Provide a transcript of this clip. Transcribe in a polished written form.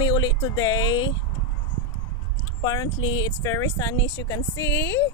Ulit today. Apparently, it's very sunny, as you can see.